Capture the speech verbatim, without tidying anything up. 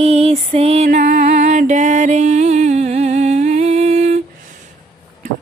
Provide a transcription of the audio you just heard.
से ना डरें।